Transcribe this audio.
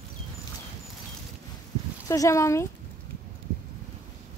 Cože, mami?